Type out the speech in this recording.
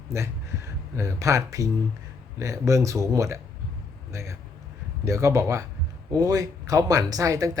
นะ พาดพิงนะเบื้องสูงหมดอะนะครับ เดี๋ยวก็บอกว่า โอ้ยเขาหมั่นไส้ตั้งแต่